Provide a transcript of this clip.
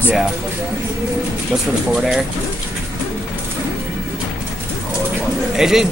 Yeah. Goes for the forward air. AJ